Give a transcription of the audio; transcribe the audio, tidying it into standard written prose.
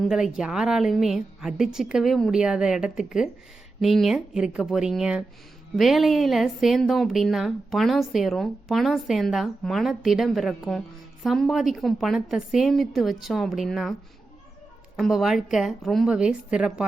உங்களை யாராலுமே அடிச்சிக்கவே முடியாத இடத்துக்கு நீங்கள் இருக்க போகிறீங்க. வேலையில் சேர்ந்தோம் அப்படின்னா பணம் சேரும். பணம் சேர்ந்தா மனத்திடம் பிறக்கும். சம்பாதிக்கும் பணத்தை சேமித்து வச்சோம் அப்படின்னா நம்ம வாழ்க்கை ரொம்பவே சிறப்பாக.